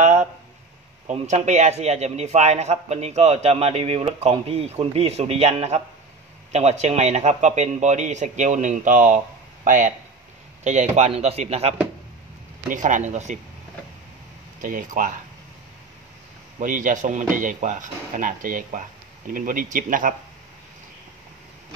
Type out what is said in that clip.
บ ผมช่างเป้อาเซียจาก Modify นะครับ วันนี้ก็จะมารีวิวรถของคุณพี่สุริยันนะครับ จังหวัดเชียงใหม่นะครับ ก็เป็น body scale 1:8จะใหญ่กว่า1:10นะครับ นี่ขนาด1:10จะใหญ่กว่า body จะทรงมันจะใหญ่กว่า ขนาดจะใหญ่กว่า อันนี้เป็น body จิ๊บนะครับ